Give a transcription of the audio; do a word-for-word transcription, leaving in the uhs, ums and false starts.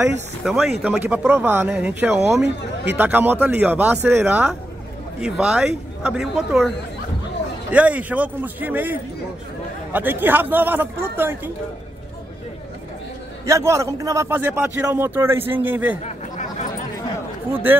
Mas tamo aí, tamo aqui pra provar, né? A gente é homem e tá com a moto ali, ó. Vai acelerar e vai abrir o motor. E aí, chegou o combustível aí? Vai ter que ir rápido, senão vai vazar pelo tanque, hein? E agora, como que nós vamos fazer pra tirar o motor daí sem ninguém ver? Fudeu.